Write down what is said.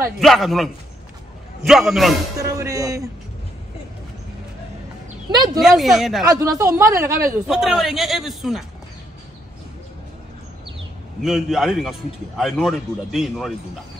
Jɔ a ka nɔnɔ min. Jɔ a ka nɔnɔ min. Tarawele. Ne donna sisan, a donna sisan, ma dɔn k'a bɛ don so kɔnɔ. Ko Tarawele, n e bɛ sun na. Ne ale de ka sun tigɛ, a ye nɔnɔ de don da, den ye nɔnɔ de don da.